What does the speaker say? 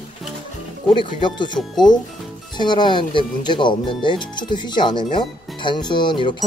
꼬리 근력도 좋고 생활하는데 문제가 없는데 척추도 휘지 않으면 단순 이렇게.